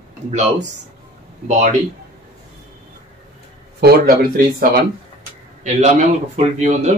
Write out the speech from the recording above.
Blouse, body. 4337. எல்லாமே உங்களுக்கு full view வந்து.